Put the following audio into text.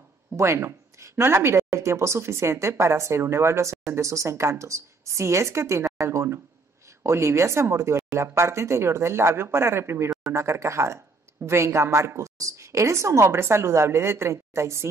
Bueno, no la miré el tiempo suficiente para hacer una evaluación de sus encantos, si es que tiene alguno. Olivia se mordió la parte interior del labio para reprimir una carcajada. Venga, Marcus, eres un hombre saludable de 35.